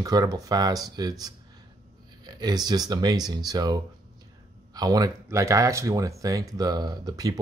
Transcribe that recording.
Incredible fast. It's just amazing. So I actually want to thank the people.